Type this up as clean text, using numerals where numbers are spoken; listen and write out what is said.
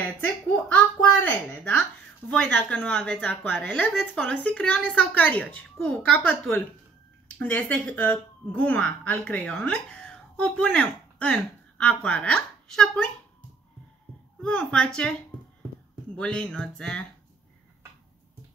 Cu acuarele, da? Voi, dacă nu aveți acuarele, veți folosi creioane sau carioci. Cu capătul unde este guma al creionului, o punem în acuarel și apoi vom face bulinuțe.